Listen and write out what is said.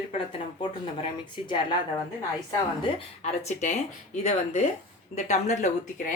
பழத்தை நம்ம போட்டிருந்த பாருங்க மிக்சி ஜாரில், அதை வந்து நான் ஐஸாக வந்து அரைச்சிட்டேன். இதை வந்து இந்த டம்ளரில் ஊற்றிக்கிறேன்.